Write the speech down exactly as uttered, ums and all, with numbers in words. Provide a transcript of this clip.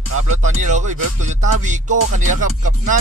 ครับแล้วตอนนี้เราก็อยู่กับโตโยต้าวีโก้คันนี้ครับกับหน้า